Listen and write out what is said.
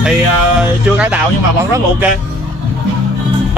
Thì chưa cải tạo nhưng mà vẫn rất là ok.